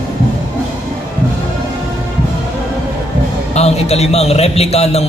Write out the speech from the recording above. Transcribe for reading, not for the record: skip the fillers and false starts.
Ang ikalimang replika ng